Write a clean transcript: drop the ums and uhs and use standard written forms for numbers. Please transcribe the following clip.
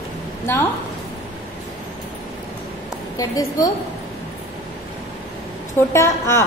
Now, get this book. Chota A.